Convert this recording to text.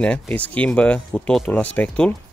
Îi schimbă cu totul aspectul.